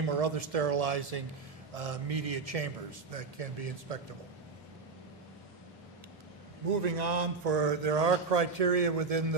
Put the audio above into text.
Or other sterilizing media chambers that can be inspectable. Moving on, there are criteria within